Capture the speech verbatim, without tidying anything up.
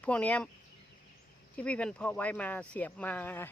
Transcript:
พวกนี้ ที่พี่เพนเพาะไว้มาเสียบมา